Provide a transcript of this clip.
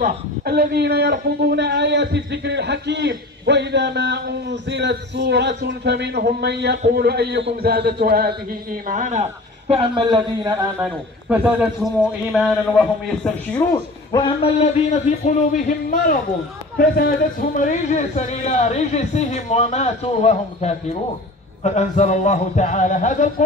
الذين يرفضون آيات الذكر الحكيم. وإذا ما أنزلت سورة فمنهم من يقول أيكم زادته هذه إيمانا، فأما الذين آمنوا فزادتهم إيمانا وهم يستبشرون، وأما الذين في قلوبهم مرض فزادتهم رجسا إلى رجسهم وماتوا وهم كافرون. قد أنزل الله تعالى هذا القرآن.